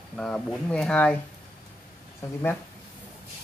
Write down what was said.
Là 42 cm.